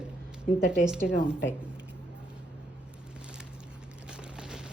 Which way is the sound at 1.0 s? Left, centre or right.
Left.